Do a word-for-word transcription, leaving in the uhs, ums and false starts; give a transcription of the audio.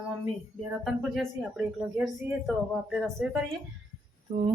Mummy બે રતનપુર જશે, આપણે એકલો ઘેર છીએ. તો હવે આપણે રસોઈ કરીએ. તો.